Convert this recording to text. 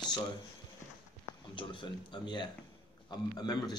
So, I'm Jonathan. Yeah, I'm a member of the